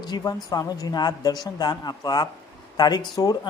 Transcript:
જીવન સ્વામીજીના દર્શનદાન આપવા તારીખ 16.